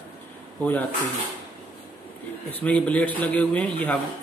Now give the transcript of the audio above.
हो जाते हैं। इसमें ये ब्लेड्स लगे हुए हैं, ये।